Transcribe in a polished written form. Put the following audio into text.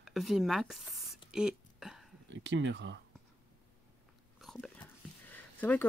VMAX et Chimera. Trop belle. C'est vrai que